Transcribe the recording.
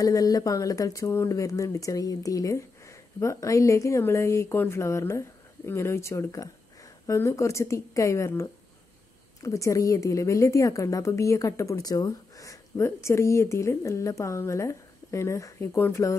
നല്ല പാങ്ങല തളിച്ചുകൊണ്ട് വരുന്നുണ്ട് ചെറിയ തീയിൽ. അപ്പോൾ അതിലേക്ക് നമ്മൾ ഈ കോൺഫ്ലവറിനെ ഇങ്ങനെ ഒഴിച്ചു കൊടുക്കുക. അതൊന്ന് കുറച്ച് തിക്കായി വരണം. അപ്പോൾ ചെറിയ തീയിൽ, വലിയ തീ ആക്കണ്ട, അപ്പോൾ ബിയെ കട്ട പിടിച്ചോ. അപ്പോൾ ചെറിയ തീയിൽ നല്ല പാങ്ങല അങ്ങനെ ഈ കോൺഫ്ലവർ.